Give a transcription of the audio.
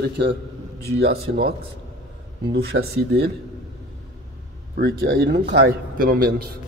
Aqui, ó, de aço inox no chassi dele, porque aí ele não cai, pelo menos.